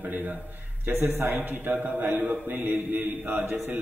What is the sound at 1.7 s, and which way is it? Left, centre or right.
A man's voice, right.